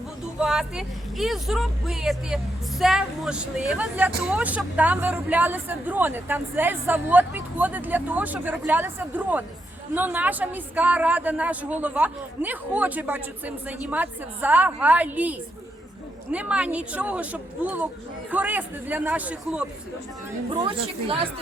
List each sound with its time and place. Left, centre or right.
0.3 s a woman's voice: centre
20.5 s speech: centre